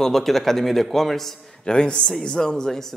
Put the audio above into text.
Fundador aqui da Academia do E-Commerce, já vem 6 anos aí ensinando.